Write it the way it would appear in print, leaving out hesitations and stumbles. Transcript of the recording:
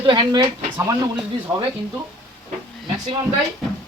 Handmade, সামান্য 19-20 হবে, কিন্তু ম্যাক্সিমামটাই।